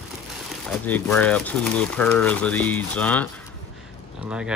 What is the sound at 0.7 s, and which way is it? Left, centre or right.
Speech, centre.